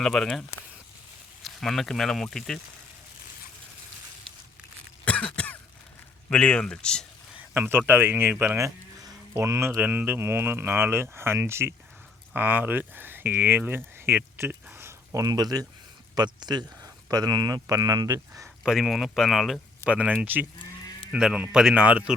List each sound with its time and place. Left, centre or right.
0.0 s speech: centre
5.0 s cough: centre
6.3 s speech: centre
7.5 s speech: right
8.5 s sheep: right
9.3 s speech: right
12.3 s speech: right
15.2 s speech: right
18.6 s speech: centre
19.8 s speech: centre
21.2 s speech: centre